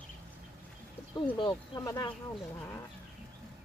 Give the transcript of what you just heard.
ตุ้งดอกธรรมดาเฮาเนี่ยล่ะ